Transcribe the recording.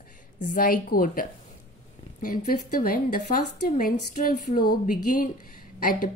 zygote. And fifth one, the first menstrual flow begin at